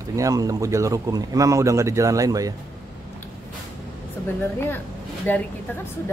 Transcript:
Artinya menempuh jalur hukum nih. Memang udah nggak ada jalan lain, Mbak ya? Sebenarnya dari kita kan sudah.